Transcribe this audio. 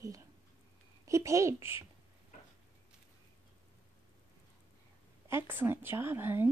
Hey, Paige. Excellent job, hun.